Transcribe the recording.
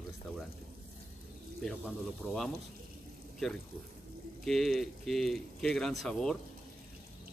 Restaurante. Pero cuando lo probamos, qué rico, qué gran sabor.